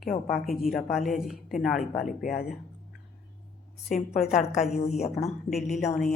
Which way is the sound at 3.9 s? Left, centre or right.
Left.